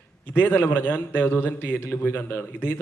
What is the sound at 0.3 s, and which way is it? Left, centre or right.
A man's voice, left.